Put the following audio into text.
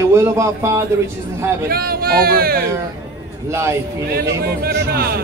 The will of our Father which is in heaven over her life in the name of Jesus.